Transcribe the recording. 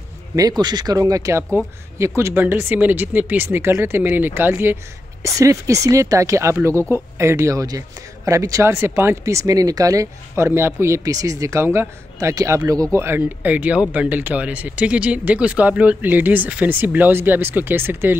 मैं कोशिश करूँगा कि आपको ये कुछ बंडल से मैंने जितने पीस निकल रहे थे मैंने निकाल दिए, सिर्फ इसलिए ताकि आप लोगों को आइडिया हो जाए। और अभी 4 से 5 पीस मैंने निकाले और मैं आपको ये पीसेस दिखाऊंगा ताकि आप लोगों को आइडिया हो बंडल के हवाले से। ठीक है जी, देखो इसको आप लोग ladies fancy blouse भी आप इसको कह सकते हैं।